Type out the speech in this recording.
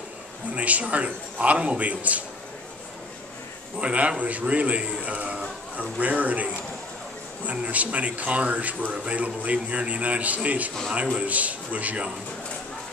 When they started, automobiles. Boy, that was really a rarity when there's so many cars were available even here in the United States when I was young.